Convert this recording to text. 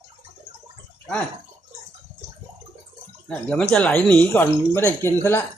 ไป เดี๋ยวมันจะไหลหนีก่อนไม่ได้กินซะละ